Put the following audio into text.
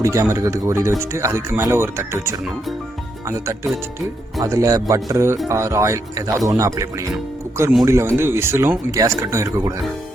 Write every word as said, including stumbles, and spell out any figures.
பிடிக்காமல் இருக்கிறதுக்கு ஒரு இது வச்சுட்டு அதுக்கு மேலே ஒரு தட்டு வச்சிடணும். அந்த தட்டு வச்சுட்டு அதில் butter R oil ஏதாவது ஒன்று அப்ளை பண்ணிக்கணும். குக்கர் மூடியில் வந்து விசிலும் கேஸ் கட்டும் இருக்கக்கூடாது.